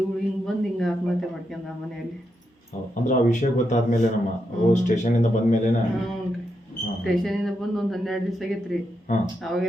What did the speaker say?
ಹಿಂಗೆ ಬಂದು ಹಿಂಗೆ ಆತ್ಮಹತ್ಯೆ ಮಾಡ್ಕೊಂಡ ಮನೆಯಲ್ಲಿ. ಹೌದು. ಅಂದ್ರೆ ಆ ವಿಷಯ ಗೊತ್ತಾದ್ಮೇಲೆ ನಮ್ಮ ಸ್ಟೇಷನಿಂದ ಬಂದ್ಮೇಲೆನ? ಹ್ಞೂ ರೀ. ಸ್ಟೇಷನಿಂದ ಬಂದು ಒಂದು 12 ದಿವಸ ಆಗೈತೆ ರೀ. ಅವಾಗ.